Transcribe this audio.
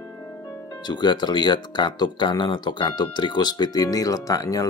Juga terlihat katup kanan atau katup trikuspid ini letaknya